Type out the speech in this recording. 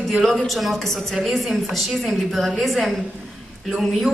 אידיאולוגיות שונות כסוציאליזם, פשיזם, ליברליזם, לאומיות.